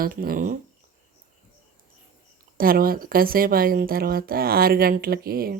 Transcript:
అవుతున్నాము. తర్వాత కాసేపు ఆగిన తర్వాత 6 గంటలకి.